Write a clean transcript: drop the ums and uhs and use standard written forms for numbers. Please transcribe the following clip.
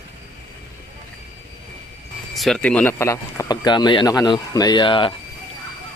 Swerte mo na pala kapag ka may ano, may.